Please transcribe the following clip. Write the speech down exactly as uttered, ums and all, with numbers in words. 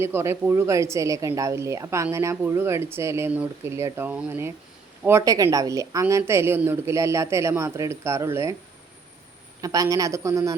കുറേ പുഴു കഴിച്ച ഇലയൊക്കെ ഉണ്ടാവില്ലേ, അപ്പോൾ അങ്ങനെ ആ പുഴു കടിച്ച ഇലയൊന്നും എടുക്കില്ല കേട്ടോ. അങ്ങനെ ഓട്ടയൊക്കെ ഉണ്ടാവില്ലേ, അങ്ങനത്തെ ഇലയൊന്നും എടുക്കില്ല, അല്ലാത്ത ഇല മാത്രമേ എടുക്കാറുള്ളൂ. അപ്പം അങ്ങനെ അതൊക്കെ ഒന്ന്.